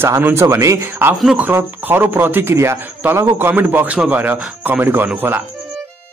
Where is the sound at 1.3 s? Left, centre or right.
Right.